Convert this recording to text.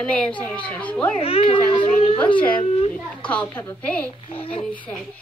I made him say his first word because I was reading a book to him called Peppa Pig, and he said,